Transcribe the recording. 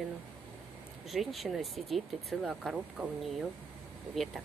Женщина сидит, и целая коробка у нее веток.